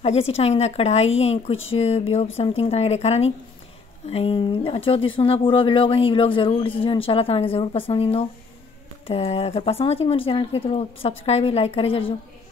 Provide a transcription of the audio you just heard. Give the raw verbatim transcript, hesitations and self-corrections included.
अॼु असीं ठाहींदा कढ़ाई ऐं कुझु ॿियो बि समथिंग तव्हांखे ॾेखारियां थी। ऐं अचो ॾिसूं था पूरो व्लॉग, ऐं हीउ व्लॉग ज़रूरु ॾिसजो, इंशाअल्लाह तव्हांखे ज़रूरु पसंदि ईंदो। त अगरि पसंदि अचे मुंहिंजे चैनल खे थोरो सब्सक्राइब ऐं लाइक करे छॾिजो।